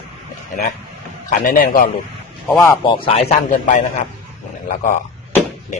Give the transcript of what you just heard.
เห็นไหม ขันแน่นๆก็หลุด เพราะว่าปลอกสายสั้นเกินไปนะครับแล้วก็เหน็บ